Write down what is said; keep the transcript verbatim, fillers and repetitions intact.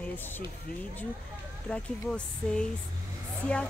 Este vídeo para que vocês se